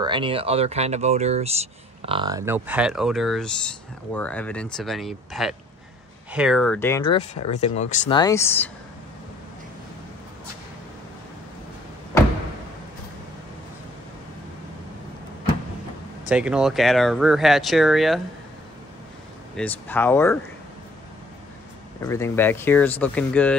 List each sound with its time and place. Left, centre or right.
0.0 s speech: centre
7.2 s speech: centre
16.3 s speech: centre
19.5 s speech: centre
22.0 s speech: centre